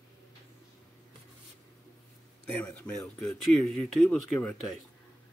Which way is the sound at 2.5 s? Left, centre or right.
Centre.